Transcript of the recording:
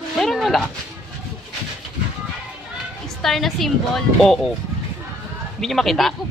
Meron wala? Star na symbol. Oo. Hindi niyo makita? Hindi ko.